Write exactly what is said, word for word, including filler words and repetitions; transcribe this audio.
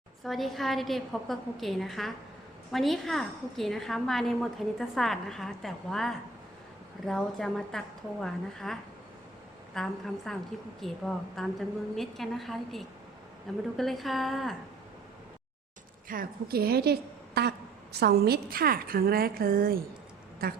สวัสดีค่ะเด็กๆพบกับครูเก๋นะคะ วันนี้ค่ะครูเก๋นะคะมาในหมวดคณิตศาสตร์นะคะ แต่ว่า เราจะมาตักถั่วนะคะ ตามคำสั่งที่ครูเก๋บอกตามจำนวนเม็ดกันนะคะเด็กๆเรามาดูกันเลยค่ะ ค่ะครูเก๋ให้เด็กตัก สอง เม็ดค่ะ ครั้งแรกเลย ตัก